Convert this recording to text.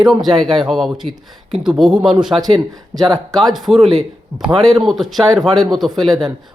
এরম জায়গায় হওয়া উচিত। কিন্তু বহু মানুষ আছেন যারা কাজ ফুরোলে ভাঁড়ের মতো, চায়ের ভাঁড়ের মতো ফেলে দেন।